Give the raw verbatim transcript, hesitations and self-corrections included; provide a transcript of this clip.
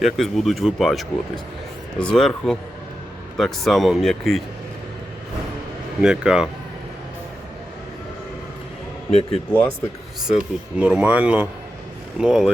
Якось будуть випачкуватись. Зверху так само м'який, м'яка, м'який пластик, все тут нормально. Ну, але